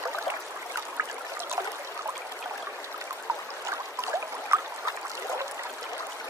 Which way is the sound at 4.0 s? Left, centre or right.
Right.